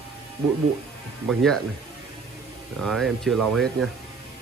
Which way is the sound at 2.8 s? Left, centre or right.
Centre.